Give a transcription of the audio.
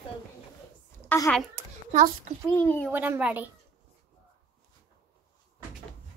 Okay, and I'll screen you when I'm ready.